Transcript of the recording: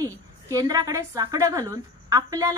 केंद्राकडे साकडं घालून आपल्याला.